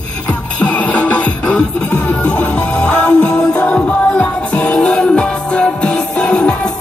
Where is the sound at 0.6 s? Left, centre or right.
Left.